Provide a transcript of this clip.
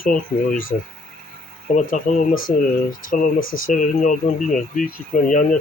Soğutmuyor o yüzden. Ama tıkalı olmasının sebebi ne olduğunu bilmiyoruz. Büyük ihtimal yani.